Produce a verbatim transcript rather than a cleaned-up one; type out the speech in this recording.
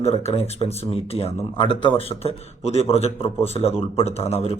Recurring expense meet ചെയ്യാമെന്നും അടുത്ത വർഷത്തെ പുതിയ പ്രൊജക്ട് പ്രപ്പോസൽ അത് ഉൾപ്പെടുത്താമെന്ന് അവർ.